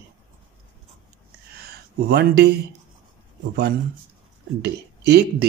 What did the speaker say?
One day, one day, एक दिन।